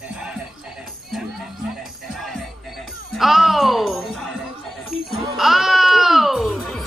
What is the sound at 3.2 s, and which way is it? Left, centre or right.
Music, centre.